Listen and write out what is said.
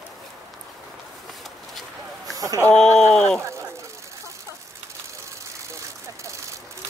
おー。